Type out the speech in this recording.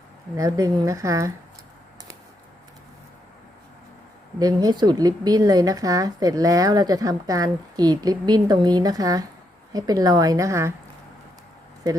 แล้วดึงนะคะ ดึงให้สุดริบบิ้นเลยนะคะ เสร็จแล้วเราจะทำการกรีดริบบิ้นตรงนี้นะคะ ให้เป็นรอยนะคะ เสร็จ